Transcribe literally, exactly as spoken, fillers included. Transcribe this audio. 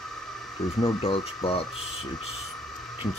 There's no dark spots. It's